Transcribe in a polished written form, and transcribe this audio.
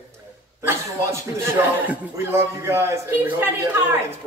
Thanks for watching the show. We love you guys, and we hope you Keep studying get a little hard.